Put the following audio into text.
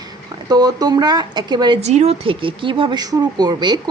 তো তোমরা একেবারে জিরো থেকে কিভাবে শুরু করবে,